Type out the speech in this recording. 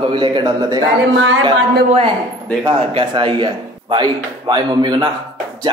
को भी लेकर डालना। देखा पहले माँ है बाद में वो है। देखा कैसा आई है भाई। भाई मम्मी को ना।